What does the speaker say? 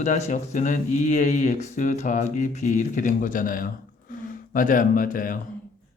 F-x는 2ax 더하기 b 이렇게 된 거잖아요. 맞아요, 안 맞아요?